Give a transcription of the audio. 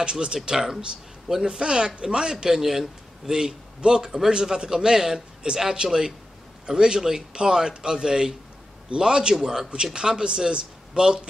Naturalistic terms, when in fact, in my opinion, the book Emergence of Ethical Man is actually originally part of a larger work which encompasses both.